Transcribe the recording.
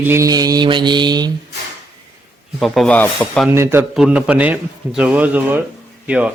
आहे माझी. पप्पा बा, पप्पांनी तर पूर्णपणे जवळजवळ हे.